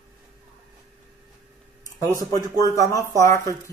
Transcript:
Ou você pode cortar na faca aqui.